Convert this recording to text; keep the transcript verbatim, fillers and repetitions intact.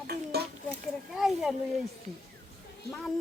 লাখ টাকা কাইরা লই আইছি। মান।